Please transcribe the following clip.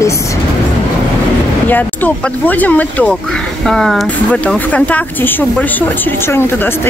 Я что, подводим итог. В этом ВКонтакте еще больше очередь, что они туда стоят.